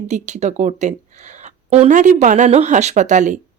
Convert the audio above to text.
দীক্ষিত করতেন ওনারই বানানো হাসপাতালে।